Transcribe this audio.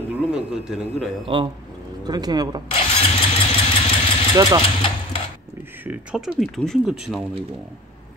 누르면 그 되는 거래요? 어, cranking 해보라. 됐다. 이씨, 초점이 등신같이 나오네 이거.